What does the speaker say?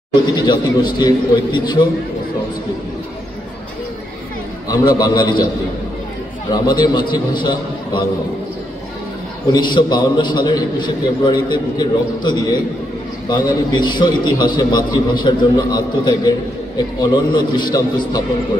প্রতিটি জাতিগোষ্ঠীর ঐতিহ্য ও সংস্কৃতি। আমরা বাঙালি জাতি, আর আমাদের মাতৃভাষা বাংলা। 1952 সালের 21শে ফেব্রুয়ারিতে বুকের রক্ত দিয়ে বাঙালি বিশ্ব ইতিহাসে মাতৃভাষার জন্য আত্মত্যাগের এক অনন্য দৃষ্টান্ত স্থাপন করে।